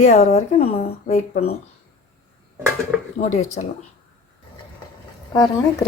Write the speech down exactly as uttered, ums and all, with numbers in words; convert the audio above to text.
ஆகிற வரைக்கும் நம்ம வெயிட் பண்ணுவோம். மூடி வச்சிடலாம். பாருங்கள்.